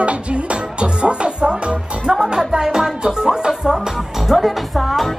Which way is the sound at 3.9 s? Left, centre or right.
Centre.